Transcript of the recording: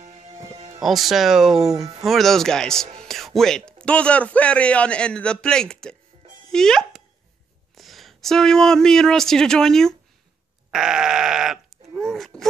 Also, who are those guys? Wait, those are Ferion and the Plankton. Yep. So you want me and Rusty to join you?